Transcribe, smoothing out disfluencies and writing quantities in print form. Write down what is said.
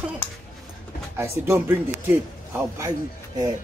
I said, don't bring the tape. I'll buy you.